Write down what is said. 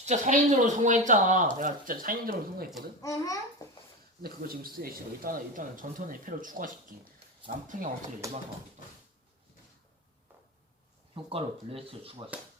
진짜 살인드론 성공했잖아. 내가 진짜 살인드론 성공했거든. 응. 근데 그걸 지금 쓰기 싫어. 일단은 전턴에 패를 추가시키. 남풍양 어떻게 일반 소환하겠다. 효과로 블래스트를 추가시키.